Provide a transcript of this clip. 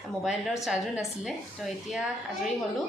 মোবাইলৰ চাৰ্জো নাছিলে। তো এতিয়া আজৰি হ'লোঁ।